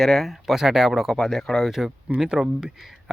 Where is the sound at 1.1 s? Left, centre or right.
Centre.